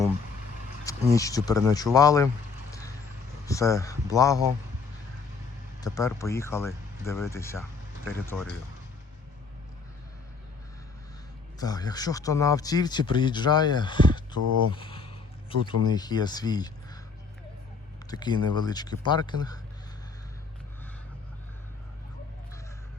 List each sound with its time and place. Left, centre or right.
0.9 s speech: centre
3.4 s speech: centre
5.8 s speech: centre
11.6 s speech: centre
18.1 s speech: centre